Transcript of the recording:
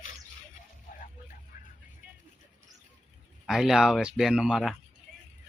હાલે આવે છે બેન અમારા.